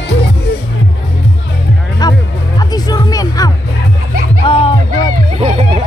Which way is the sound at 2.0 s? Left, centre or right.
Centre.